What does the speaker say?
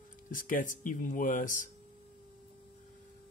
This gets even worse.